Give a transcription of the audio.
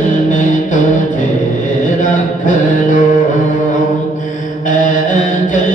में तुझे रख लो। ऐ।